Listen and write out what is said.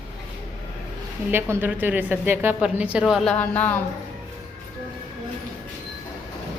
ಇಲ್ಲೇ ಕುಂದಿರ್ತೀವಿ ರೀ ಸದ್ಯಕ್ಕೆ. ಫರ್ನಿಚರು ಅಲ್ಲ ಅಣ್ಣ.